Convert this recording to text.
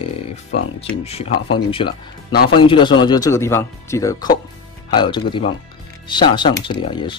放进去，好，放进去了。然后放进去的时候呢，就是这个地方记得扣，还有这个地方下上这里啊也是。